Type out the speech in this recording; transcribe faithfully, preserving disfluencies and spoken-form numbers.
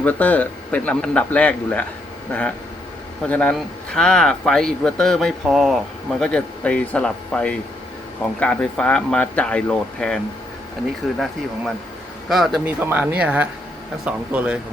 เวอร์เตอร์เป็นอันดับแรกอยู่แล้วนะฮะ เพราะฉะนั้นถ้าไฟอินเวอร์เตอร์ไม่พอ มันก็จะไปสลับไฟ ของการไฟฟ้ามาจ่ายโหลดแทน อันนี้คือหน้าที่ของมัน ก็จะมีประมาณเนี้ยฮะ ทั้งสองตัวเลย